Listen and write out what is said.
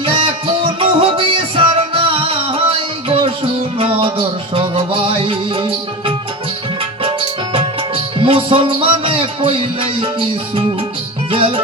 কোনো বিচার নাই গো শুনো দর্শক ভাই, মুসলমানে কইলেই কিছু জেল।